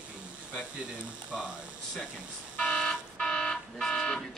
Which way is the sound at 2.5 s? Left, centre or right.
Centre.